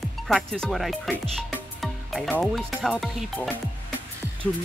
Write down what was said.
Practice what I preach. I always tell people to